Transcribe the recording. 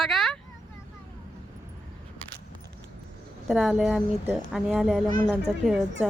बघा. तर आलोय आम्ही इथं आणि आल्या आल्या मुलांचा खेळच.